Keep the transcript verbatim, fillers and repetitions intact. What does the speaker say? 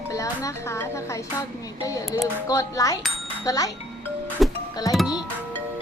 ไปแล้วนะคะ ถ้าใครชอบยังไงก็อย่าลืมกดไลค์ กดไลค์ กดไลค์อย่างนี้